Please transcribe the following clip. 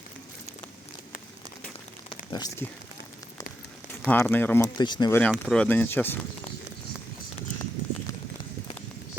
Теж такий гарний романтичний варіант проведення часу.